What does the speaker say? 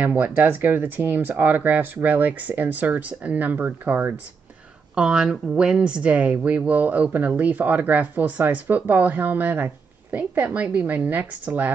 And what does go to the teams, autographs, relics, inserts, numbered cards. On Wednesday, we will open a Leaf autograph full-size football helmet. I think that might be my next to last.